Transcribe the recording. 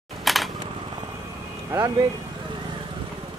Alan wait.